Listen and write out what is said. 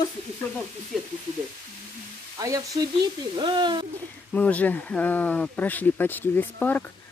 І все одно в цю сітку сюди. А якщо діти, Мы уже прошли почти весь парк.